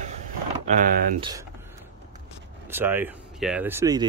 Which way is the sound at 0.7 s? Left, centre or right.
Right.